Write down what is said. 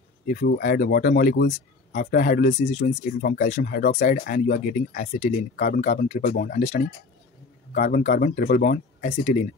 If you add the water molecules after hydrolysis, students, it will form calcium hydroxide and you are getting acetylene, carbon-carbon triple bond. Understanding? Carbon-carbon triple bond, acetylene.